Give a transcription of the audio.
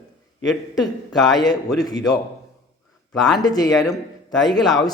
8 കായ 1 kilo. Plant ചെയ്യാനും തൈകൾ ആവശ്യം.